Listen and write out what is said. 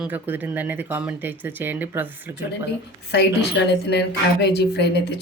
కుదిరింది అనేది కామెంట్ అయితే చేయండి. ప్రాసెస్లోకి చూడండి, సైడ్ డిష్గానైతే నేను క్యాబేజీ ఫ్రైని అయితే.